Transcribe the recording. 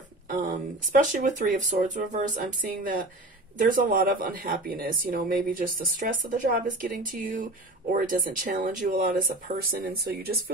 Especially with Three of Swords reverse, I'm seeing that there's a lot of unhappiness, you know, maybe just the stress of the job is getting to you, or it doesn't challenge you a lot as a person, and so you just feel